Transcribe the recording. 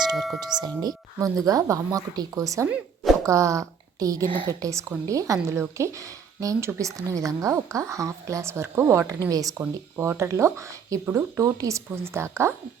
వరకు చూసేయండి. ముందుగా వామాకు టీ కోసం ఒక టీ గిన్నె పెట్టేసుకోండి. అందులోకి నేను చూపిస్తున్న విధంగా ఒక హాఫ్ గ్లాస్ వరకు వాటర్ని వేసుకోండి. వాటర్లో ఇప్పుడు 2 టీ స్పూన్స్ దాకా